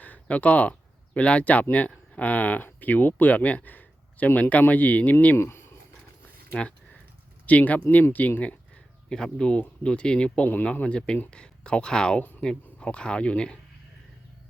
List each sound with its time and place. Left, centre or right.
0.0 s speech: left
5.4 s a sound: left
6.5 s speech: centre
9.0 s speech: centre